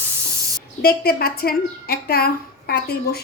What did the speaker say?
দেখতে পাচ্ছেন একটা পাতিল বসিয়ে।